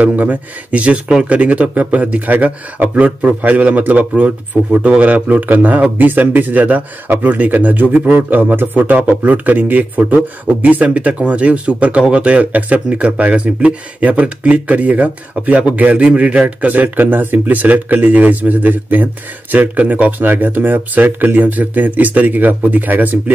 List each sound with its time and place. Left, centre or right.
0.0 s speech: right